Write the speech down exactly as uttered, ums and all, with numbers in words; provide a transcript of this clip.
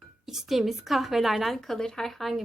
İçtiğimiz kahvelerden kalır herhangi.